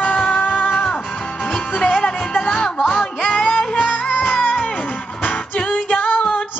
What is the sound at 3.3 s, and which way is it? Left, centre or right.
Music, left.